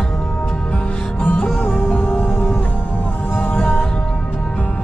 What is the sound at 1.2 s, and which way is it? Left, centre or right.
Music, left.